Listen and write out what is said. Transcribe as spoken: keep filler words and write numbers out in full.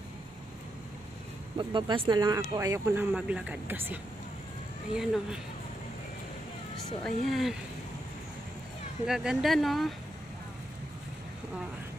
Magbabas na lang ako. Ayoko nang maglakad kasi. Ayan o. Oh. So, ayan. Ang gaganda, no? Oh.